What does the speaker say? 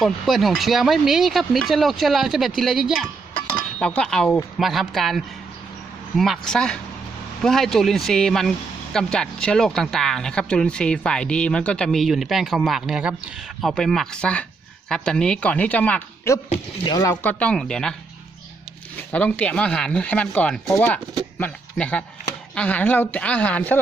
ปนเปื้อนของเชื้อไม่มีครับมีเชื้อโรคเชื้อราเชื้อแบคทีเรียเยอะแยะ เราก็เอามาทำการ หมักซะ เพื่อให้จุลินทรีย์มันกำจัดเชื้อโรคต่างๆนะครับ จุลินทรีย์ฝ่ายดีมันก็จะมีอยู่ในแป้งข้าวหมักเนี่ยครับ เอาไปหมักซะครับตอนนี้ก่อนที่จะหมักอึ๊บเดี๋ยวเราก็ต้องเดี๋ยวนะ เราต้องเตรียมอาหารให้มันก่อน เพราะว่ามันนะครับอาหารเราอาหารสำหรับ